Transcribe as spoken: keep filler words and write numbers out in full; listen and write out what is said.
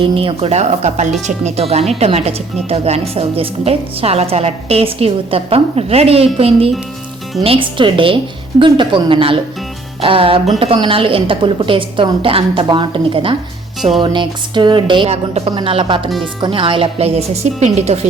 దీన్ని కూడా ఒక పల్లి చట్నీతో కానీ టొమాటో చట్నీతో కానీ సర్వ్ చేసుకుంటే చాలా చాలా టేస్టీ ఊతప్పం రెడీ అయిపోయింది. నెక్స్ట్ డే గుంట పొంగనాలు. గుంట పొంగనాలు ఎంత పులుపు టేస్ట్తో ఉంటే అంత బాగుంటుంది కదా. So next day ఆ గుంట పొంగనాల పాత్రను తీసుకొని ఆయిల్ అప్లై చేసేసి పిండితో ఫిల్.